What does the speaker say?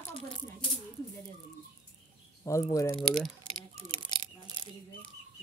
অল্প করে আনবো।